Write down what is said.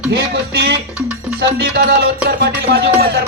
ही कुस्ती संदीप दादा लोणकर पाटील, माजी उपसरपंच.